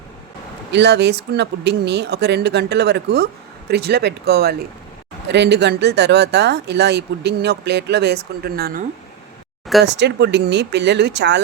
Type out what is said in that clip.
ఇలా వేసుకున్న పుడ్డింగ్ని ఒక 2 గంటల వరకు ఫ్రిడ్జ్లో పెట్టుకోవాలి. 2 గంటల తర్వాత ఇలా ఈ పుడ్డింగ్ని ఒక ప్లేట్లో వేసుకుంటున్నాను. కస్టర్డ్ పుడ్డింగ్ని పిల్లలు చాలా